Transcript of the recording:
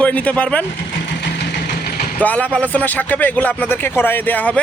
করে নিতে পারবেন। তো আলাপ আলোচনা সাক্ষেপে এগুলো আপনাদেরকে করাইয়ে দেওয়া হবে।